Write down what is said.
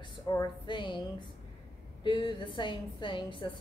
Or things do the same things.